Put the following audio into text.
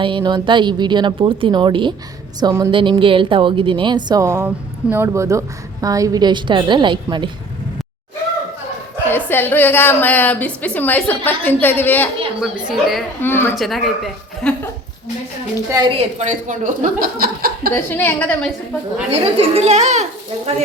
ಏನು ಅಂತ ಈ ವಿಡಿಯೋನ ಪೂರ್ತಿ ನೋಡಿ. ಸೊ ಮುಂದೆ ನಿಮಗೆ ಹೇಳ್ತಾ ಹೋಗಿದ್ದೀನಿ. ಸೊ ನೋಡ್ಬೋದು. ಈ ವಿಡಿಯೋ ಇಷ್ಟ ಆದರೆ ಲೈಕ್ ಮಾಡಿ. ಎಸ್, ಎಲ್ಲರೂ ಇವಾಗ ಬಿಸಿ ಬಿಸಿ ಮೈಸೂರು ಪಾಕ್ ತಿಂತಾ ಇದೀವಿ. ತುಂಬಾ ಬಿಸಿ ಇದೆ, ತುಂಬಾ ಚೆನ್ನಾಗೈತೆ. ತಿಂತಾ ಇರಿ ಎತ್ಕೊಂಡು ಎತ್ಕೊಂಡು. ದರ್ಶಿನಿ, ಹೆಂಗದೆ ಮೈಸೂರು ಪಾಕ್? ನೀನು ತಿಂದಿಲ್ಲ.